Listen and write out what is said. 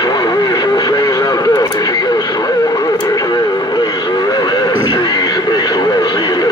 One way, four things out there. If you got a small group of trailblazer around apple trees, X, Y, Z in the